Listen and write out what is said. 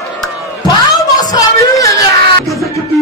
Palmas, família!